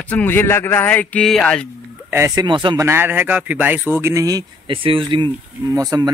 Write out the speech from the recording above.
तो मुझे लग रहा है कि आज ऐसे मौसम बनाया रहेगा, फिर बारिश होगी नहीं, ऐसे उस दिन मौसम।